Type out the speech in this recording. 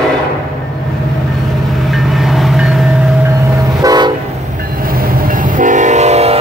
(no speech)